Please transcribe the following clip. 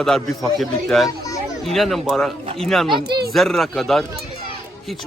Kadar bir fakirlikte inanın bana, inanın zerre kadar hiç.